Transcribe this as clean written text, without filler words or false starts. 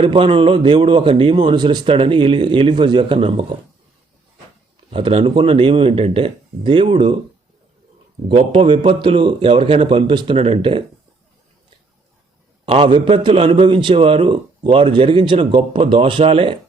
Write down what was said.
పరిపాలనలో దేవుడు ఒక నియమం అనుసరిస్తాడని ఎలీఫజు యొక్క నమ్మకం. అతడు అనుకున్న నియమం ఏంటంటే, దేవుడు గొప్ప విపత్తులు ఎవరికైనా పంపిస్తున్నాడంటే ఆ విపత్తులు అనుభవించేవారు వారు జరిగించిన గొప్ప దోషాలే.